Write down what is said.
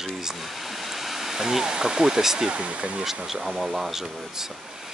Жизни. Они в какой-то степени, конечно же, омолаживаются.